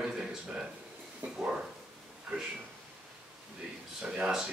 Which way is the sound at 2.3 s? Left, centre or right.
Centre.